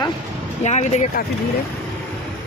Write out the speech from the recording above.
यहाँ भी देखिए काफ़ी भीड़ है।